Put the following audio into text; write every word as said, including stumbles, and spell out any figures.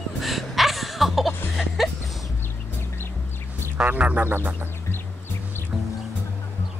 Ow! Nom, nom, nom, nom, nom.